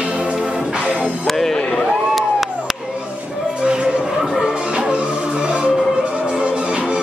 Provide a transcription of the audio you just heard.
Hey.